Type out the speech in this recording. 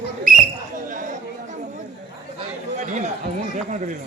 மூணு கேட்கணும்.